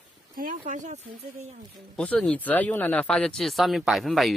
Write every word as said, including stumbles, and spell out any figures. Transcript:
它要发酵成这个样子。不是，你只要用了那个发酵剂，上面百分百有。